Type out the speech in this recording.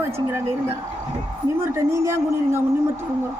வச்சுங்கிறாங்க. இருங்க, நிமிர்ட்ட. நீங்கள் ஏன் குனிறீங்க? அவங்க நிமிர்த்துங்க.